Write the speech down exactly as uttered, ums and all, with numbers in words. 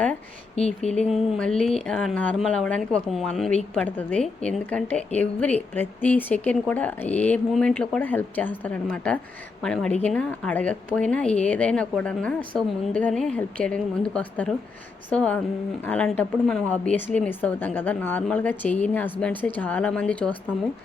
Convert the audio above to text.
ఈ ఫీలింగ్ మళ్ళీ నార్మల్ అవ్వడానికి ఒక వన్ వీక్ పడుతుంది. ఎందుకంటే ఎవ్రీ ప్రతి సెకండ్ కూడా ఏ మూమెంట్లో కూడా హెల్ప్ చేస్తారనమాట. మనం అడిగినా అడగకపోయినా ఏదైనా కూడా సో ముందుగానే హెల్ప్ చేయడానికి ముందుకు వస్తారు. సో అలాంటప్పుడు మనం ఆబ్వియస్లీ మిస్ అవుతాం కదా. నార్మల్గా చేయని హస్బెండ్సే చాలామంది చూస్తాము.